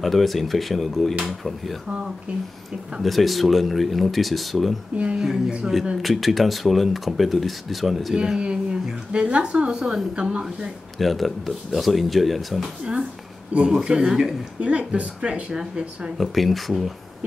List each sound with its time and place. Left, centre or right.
0.0 s speech: centre
3.0 s speech: centre
5.1 s speech: centre
6.0 s speech: centre
8.2 s a woman's voice: centre
11.0 s speech: centre
13.7 s speech: centre
14.6 s speech: right
16.2 s speech: centre